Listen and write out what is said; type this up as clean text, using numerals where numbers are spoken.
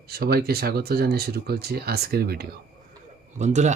সবাইকে স্বাগত জানিয়ে শুরু করছি আজকের ভিডিও। বন্ধুরা,